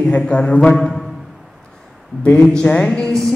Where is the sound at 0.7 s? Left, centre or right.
Centre.